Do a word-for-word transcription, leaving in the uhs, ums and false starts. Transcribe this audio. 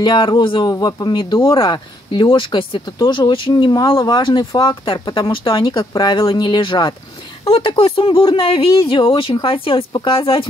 Для розового помидора лёжкость — это тоже очень немаловажный фактор, потому что они, как правило, не лежат. Вот такое сумбурное видео. Очень хотелось показать.